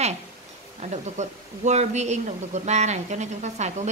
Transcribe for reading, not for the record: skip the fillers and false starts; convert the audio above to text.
Này. Động từ cột were being, động từ cột 3 này, cho nên chúng ta xài câu B.